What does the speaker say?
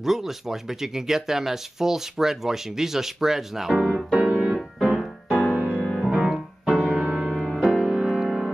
Rootless voicing, but you can get them as full spread voicing. These are spreads now.